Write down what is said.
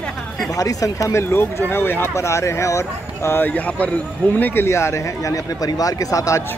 कि भारी संख्या में लोग जो हैं वो यहाँ पर आ रहे हैं और यहाँ पर घूमने के लिए आ रहे हैं, यानी अपने परिवार के साथ आज।